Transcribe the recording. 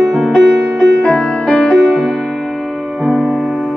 (no speech)